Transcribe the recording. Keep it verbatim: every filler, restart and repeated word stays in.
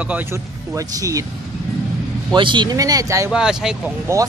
แล้วก็ชุดหัวฉีด หัวฉีดนี่ไม่แน่ใจว่าใช้ของบอส